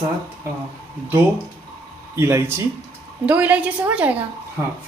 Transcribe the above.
साथ 2 इलायची। 2 इलायची से हो जाएगा? हाँ।